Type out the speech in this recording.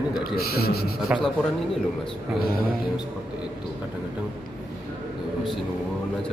Ini nggak diajak, harus laporan ini loh, Mas. Ada yang seperti itu. Kadang-kadang ya, sinuwun aja.